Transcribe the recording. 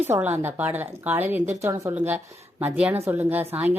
சொல்லலாம் அந்த பாடலை. காலையில் எந்திரிச்சோன்னு சொல்லுங்கள், மத்தியானம் சொல்லுங்கள், சாயங்காலம்.